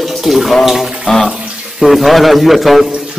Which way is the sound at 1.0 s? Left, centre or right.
Centre.